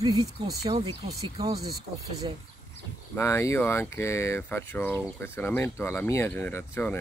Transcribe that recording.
Plus vite conscient des conséquences de ce qu'on faisait. Ma io anche faccio un questionamento alla mia generazione.